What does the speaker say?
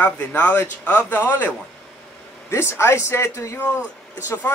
The knowledge of the Holy One. This I say to you, so far.